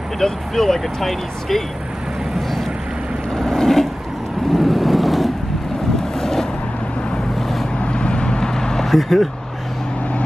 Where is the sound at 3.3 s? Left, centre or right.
Centre.